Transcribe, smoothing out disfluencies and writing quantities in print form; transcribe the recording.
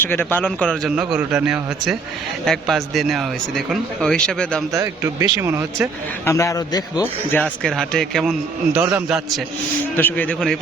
এটা পালন করার জন্য গরুটা নেওয়া হচ্ছে, এক পাশ দিয়ে নেওয়া হয়েছে। দেখুন, ওই হিসাবে দামটা একটু বেশি মনে হচ্ছে। আমরা আরো দেখব যে আজকের হাটে কেমন দরদাম যাচ্ছে। দর্শক, এই দেখুন, এই।